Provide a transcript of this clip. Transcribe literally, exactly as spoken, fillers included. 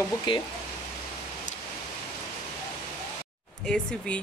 O buquê. Esse vídeo.